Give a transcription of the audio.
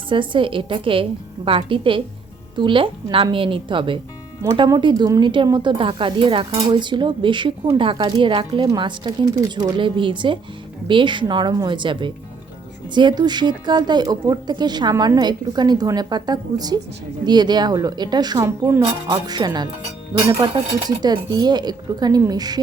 আস্তে আস্তে এটাকে বাটিতে তুলে নামিয়ে নিতে হবে। মোটামুটি 2 মিনিটের মতো ঢাকা দিয়ে রাখা হয়েছিল। বেশিক্ষণ ঢাকা দিয়ে রাখলে মাছটা কিন্তু ঝোলে ভিজে বেশ নরম হয়ে যাবে। যেহেতু শীতকাল, তাই ওপর থেকে সামান্য একটুখানি ধনেপাতা কুচি দিয়ে দেওয়া হলো। এটা সম্পূর্ণ অপশনাল। ধনেপাতা কুচিটা দিয়ে একটুখানি মিশিয়ে।